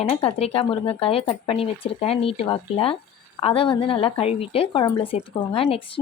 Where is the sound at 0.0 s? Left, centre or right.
Left.